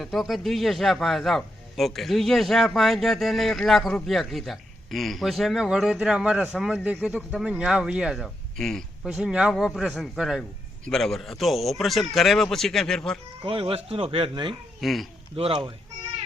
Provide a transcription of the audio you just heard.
તો કે ડીજે શાહ પાસે જાઓ. ડીજે શાહ પાસે ગયા તો એને 1 લાખ રૂપિયા કીધા. પછી અમે વડોદરા અમારા સંબંધી કીધું કે તમે ન્યા વયા જાઓ. પછી ન્યા ઓપરેશન કરાવ્યું. બરાબર. તો ઓપરેશન કરાવ્યા પછી કઈ ફેરફાર? કોઈ વસ્તુનો ભેદ નહીં. દોરા હોય.